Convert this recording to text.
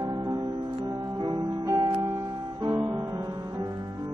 (no speech)